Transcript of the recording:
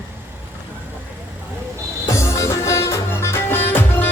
(no speech)